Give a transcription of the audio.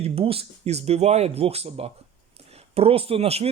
Бус і збиває двох собак. Просто на швидкості.